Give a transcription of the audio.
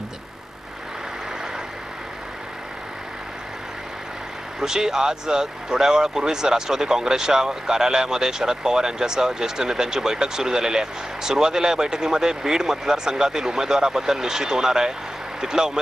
ऋषी, आज थोड्या वेळापूर्वीच राष्ट्रवादी काँग्रेसच्या कार्यालयामध्ये शरद पवार यांच्यासह ज्येष्ठ नेत्यांची बैठक सुरू झालेली आहे. सुरुवातीला या बैठकीमध्ये बीड मतदारसंघातील उमेदवाराबद्दल निश्चित होणार आहे. तिथला.